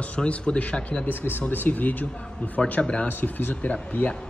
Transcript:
Vou deixar aqui na descrição desse vídeo. Um forte abraço e fisioterapia.